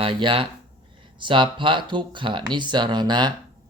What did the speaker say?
ยะ Sabbadukkhanissaraṇa.